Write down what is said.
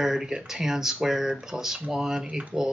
You get tan squared plus 1 equals.